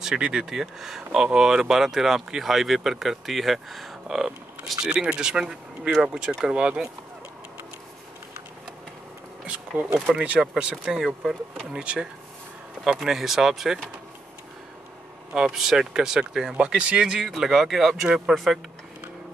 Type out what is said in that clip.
City देती है और 12-13 आपकी हाईवे पर करती है। स्टीयरिंग एडजस्टमेंट भी मैं आपको चेक करवा दूं, इसको ऊपर नीचे आप कर सकते हैं, ये ऊपर नीचे अपने हिसाब से आप सेट कर सकते हैं। बाकी CNG लगा के आप जो है परफेक्ट।